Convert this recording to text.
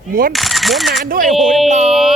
ม้วนม้วนนานด้วย โอ้โหเรียบร้อ